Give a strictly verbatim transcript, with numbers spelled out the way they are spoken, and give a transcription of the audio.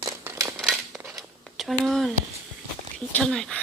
저는 괜찮아요.